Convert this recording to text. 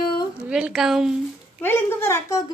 Welcome. Velu, இங்க பாரு அக்காவுக்கு.